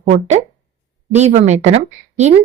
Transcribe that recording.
போட்டு தீபம் ஏற்றணும். இந்த